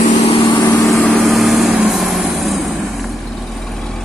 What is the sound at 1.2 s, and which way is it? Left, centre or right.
Vehicle, centre.